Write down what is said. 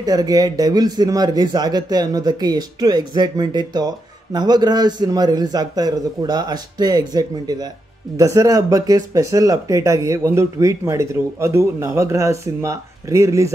ಗೆ devil cinema release ಆಗುತ್ತೆ ಅನ್ನೋದಕ್ಕೆ ಎಷ್ಟು ಎಕ್ಸೈಟ್ಮೆಂಟ್ ಇತ್ತೋ, ನವಗ್ರಹ ಸಿನಿಮಾ ರಿಲೀಸ್ ಆಗ್ತಾ ಇರೋದು ಕೂಡ ಅಷ್ಟೇ ಎಕ್ಸೈಟ್ಮೆಂಟ್ ಇದೆ. ದಸರಾ ಹಬ್ಬಕ್ಕೆ ಸ್ಪೆಷಲ್ ಅಪ್ಡೇಟ್ ಆಗಿ ಒಂದು ಟ್ವೀಟ್ ಮಾಡಿದ್ರು, ಅದು ನವಗ್ರಹ ಸಿನಿಮಾ ರೀ ರಿಲೀಸ್.